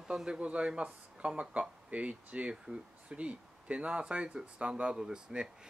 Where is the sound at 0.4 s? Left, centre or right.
Right.